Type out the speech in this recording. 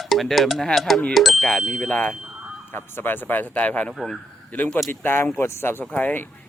เหมือนเดิมนะฮะ ถ้ามีโอกาสมีเวลา ครับสบายสบายสไตล์ภาณุพงศ์อย่าลืมกดติดตามกด subscribe.